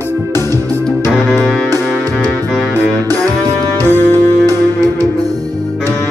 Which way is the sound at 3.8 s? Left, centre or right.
Left.